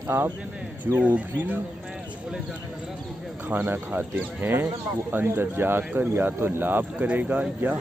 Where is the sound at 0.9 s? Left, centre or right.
Right.